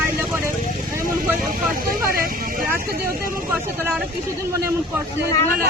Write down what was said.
আইলে পরে এমন করতেই পারে। আজকে যেহেতু এমন করছে, তাহলে আরো কিছুদিন মানে এমন করছে।